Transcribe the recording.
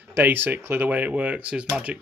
Basically, the way it works is Magic